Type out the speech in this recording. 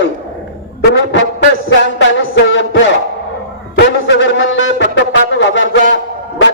तुम्ही फक्त शांत आणि संयम ठेवा. पोलीस जर म्हणले फक्त 5,000चा.